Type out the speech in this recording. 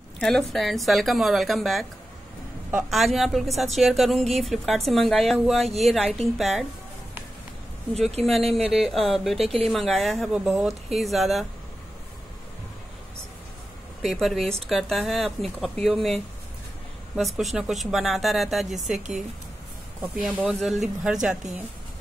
Hello friends, welcome और welcome back. और आज मैं आप लोगों के साथ शेयर करूंगी फ्लिपकार्ट से मंगाया हुआ ये राइटिंग पैड, जो कि मैंने मेरे बेटे के लिए मंगाया है। वो बहुत ही ज़्यादा पेपर वेस्ट करता है, अपनी कॉपियों में बस कुछ ना कुछ बनाता रहता है, जिससे कि कॉपियां बहुत जल्दी भर जाती हैं।